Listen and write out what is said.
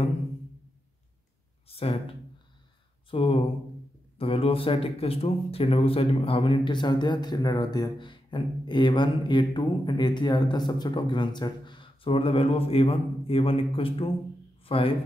Set. So the value of set equals to 300, because how many entities are there? 300 are there, and A1, A2 and A3 are the subset of given set. So what the value of A1? A1 equals to 5.